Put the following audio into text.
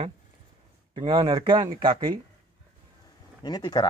Dengan harga ini kaki. Ini 300.